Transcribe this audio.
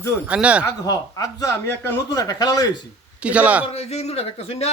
আন্না। আগ হ আজ আমি একটা নতুন একটা খেলা লইছি। কি খেলা? এই যে ইন্দুটা একটা শুন।